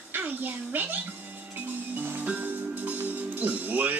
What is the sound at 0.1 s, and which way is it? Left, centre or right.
Speech, right.